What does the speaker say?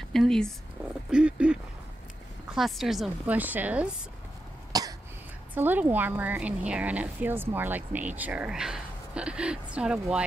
In these clusters of bushes. It's a little warmer in here and it feels more like nature. It's not a